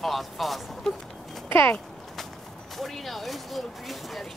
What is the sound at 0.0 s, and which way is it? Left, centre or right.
Speech, centre.